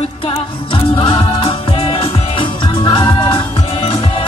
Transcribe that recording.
Jungle.